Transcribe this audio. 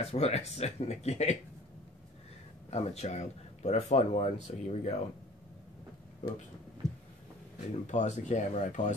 That's what I said in the game. I'm a child, but a fun one, so here we go. Oops. I didn't pause the camera, I paused.